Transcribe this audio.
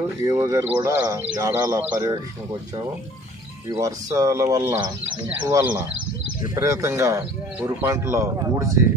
ఏవో గారు కూడా గాడాల పర్యవేక్షణకు వచ్చాము. ఈ వర్షాల వలన, ముంపు వలన విపరీతంగా వరి పంటలు ఊడ్చి.